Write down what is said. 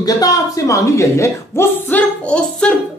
योग्यता आपसे मांगी गई है वो सिर्फ और सिर्फ